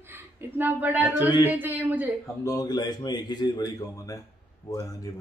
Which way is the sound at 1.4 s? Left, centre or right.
Centre.